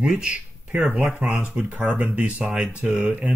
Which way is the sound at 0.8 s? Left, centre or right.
Right.